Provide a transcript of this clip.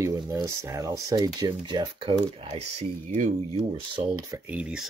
In this, that I'll say Jim Jeffcoat, I see you. You were sold for 80.